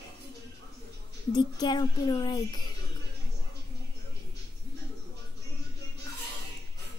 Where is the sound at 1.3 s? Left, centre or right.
Centre.